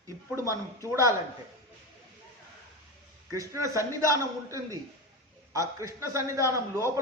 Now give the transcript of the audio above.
ఇప్పుడు మనం చూడాలంటే కృష్ణ సన్నిధానం ఉంటుంది. ఆ కృష్ణ సన్నిధానం లోపల.